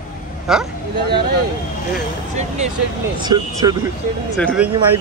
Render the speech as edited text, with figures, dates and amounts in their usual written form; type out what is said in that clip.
हाँ? इधर जा रहे हैं। Sydney, Sydney. Sydney की माई।